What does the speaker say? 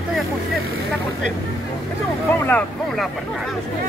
Tenha consciência do que está acontecendo. Então vão lá para cá.